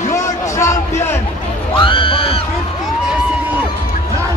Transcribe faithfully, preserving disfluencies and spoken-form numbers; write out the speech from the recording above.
Your champion for fifteenth S N U.